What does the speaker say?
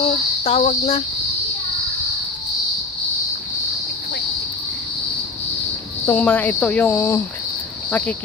Tawag na? Itong mga ito yung makikita.